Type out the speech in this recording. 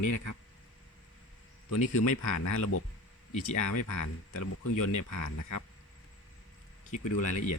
นี้นะครับ ตัวนี้คือไม่ผ่านนะฮะระบบ EGR ไม่ผ่าน แต่ระบบเครื่องยนต์เนี่ยผ่านนะครับ คลิกไปดูรายละเอียด